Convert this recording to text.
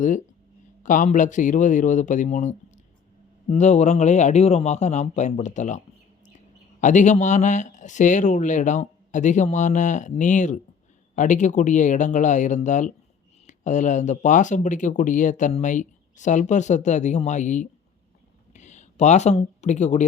Complex 20-20-13 இந்த உரங்களை அடி உரமாக நாம் பயன்படுத்தலாம். அதிகமான சேறு உள்ள இடம், அதிகமான நீர் அடிக்கக்கூடிய இடங்களாக இருந்தால் அதில் அந்த பாசம் பிடிக்கக்கூடிய தன்மை, சல்பர் சத்து அதிகமாகி பாசம் பிடிக்கக்கூடிய.